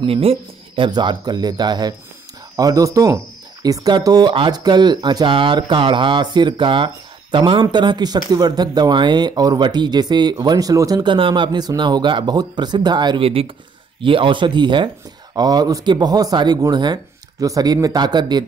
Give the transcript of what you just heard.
अपने में एब्जॉर्ब कर लेता है। और दोस्तों इसका तो आजकल अचार, काढ़ा, सिरका, तमाम तरह की शक्तिवर्धक दवाएं और वटी, जैसे वंशलोचन का नाम आपने सुना होगा, बहुत प्रसिद्ध आयुर्वेदिक ये औषधि है और उसके बहुत सारे गुण हैं जो शरीर में ताकत।